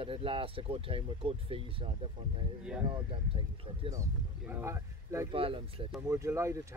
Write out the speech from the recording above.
That it'd last a good time with good feet and different things, and all them things, like, you know. Like, balance, like. And we're delighted to.